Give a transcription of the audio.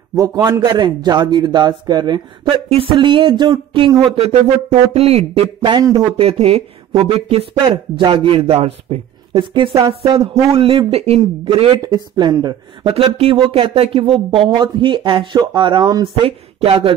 वो कौन कर रहे हैं? जागीरदार कर रहे हैं। तो इसलिए जो किंग होते थे वो टोटली डिपेंड होते थे, वो भी किस पर? जागीरदार पे। इसके साथ साथ who lived in great splendour, मतलब कि वो कहता है कि वो बहुत ही ऐशो आराम से क्या करते।